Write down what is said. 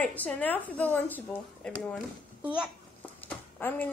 Alright, so now for the Lunchable, everyone. Yep. I'm going